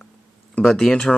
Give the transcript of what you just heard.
But the internal